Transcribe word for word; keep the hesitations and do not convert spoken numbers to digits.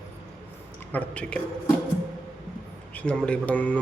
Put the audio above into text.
അടച്ചു വയ്ക്കാം. പക്ഷെ നമ്മുടെ ഇവിടെ ഒന്നും.